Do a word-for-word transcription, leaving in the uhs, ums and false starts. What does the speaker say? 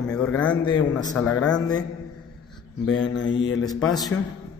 Comedor grande, una sala grande. Vean ahí el espacio.